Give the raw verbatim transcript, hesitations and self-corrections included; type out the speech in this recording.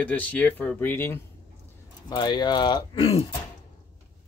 This year for breeding. My uh,